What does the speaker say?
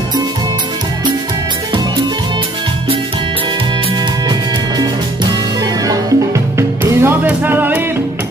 ¿Y dónde está David?